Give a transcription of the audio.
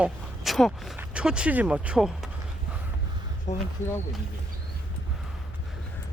초 치지 마, 초. 초는 피라고 이제.